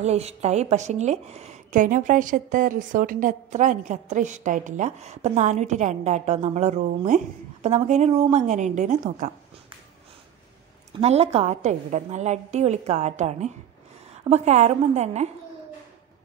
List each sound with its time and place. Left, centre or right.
0.0 s a woman's voice: right
11.0 s a woman's voice: right